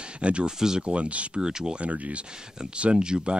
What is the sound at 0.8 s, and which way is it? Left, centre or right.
Speech, right.